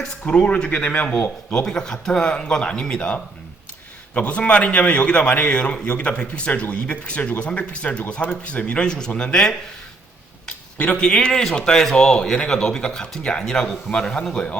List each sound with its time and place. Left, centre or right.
0.3 s speech: left
1.5 s speech: centre
10.8 s speech: left